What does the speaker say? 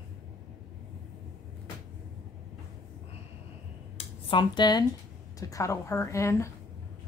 Something to cuddle her in.